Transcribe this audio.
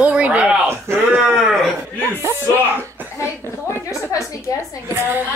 We'll redo it. You suck! Hey, Lauren, you're supposed to be guessing. Get out of